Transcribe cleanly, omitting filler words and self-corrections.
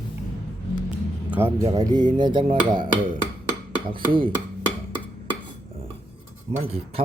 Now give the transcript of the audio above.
ครับอยากให้ดีเนี่ยจักหน่อยก็ ผักซี่ มันสิท